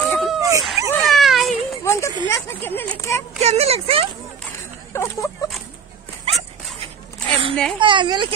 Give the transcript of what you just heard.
মনটা তুমি আজকে কেমনে লেখছে? কেমনে লেখছে? এমনে। আমি।